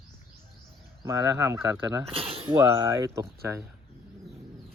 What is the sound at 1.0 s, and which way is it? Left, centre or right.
Speech, centre.